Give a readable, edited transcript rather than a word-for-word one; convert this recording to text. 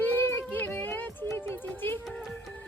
কি রে, ছি ছি ছি ছি।